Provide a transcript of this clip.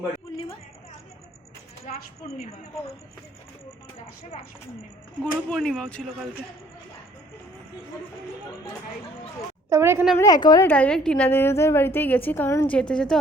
পূর্ণিমা, রাস পূর্ণিমা, রাস পূর্ণিমা, গুরু পূর্ণিমাও ছিল কালকে। তারপরে এখানে আমরা একেবারে ডাইরেক্ট টিনা দিদিদের বাড়িতেই গেছি, কারণ যেতে যেতে।